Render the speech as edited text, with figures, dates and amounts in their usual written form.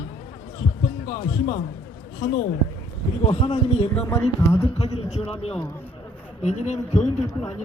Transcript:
기쁨과 희망, 환호, 그리고 하나님의 영광만이 가득하기를 기원하며 내년에는 교인들뿐 아니라.